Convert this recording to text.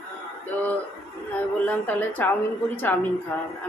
তো আমি বললাম তাহলে চাউমিন করি, চাউমিন খা।